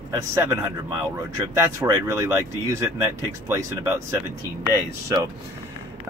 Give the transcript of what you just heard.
A 700-mile road trip. That's where I'd really like to use it, and that takes place in about 17 days. So